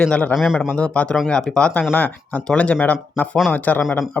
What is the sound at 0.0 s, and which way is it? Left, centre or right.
Speech, centre.